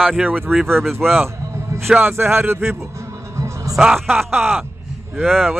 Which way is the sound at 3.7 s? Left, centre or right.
Centre.